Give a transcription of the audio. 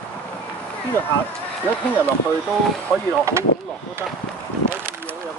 呢度下，如果聽日落去都可以落，好早落都得，可以有。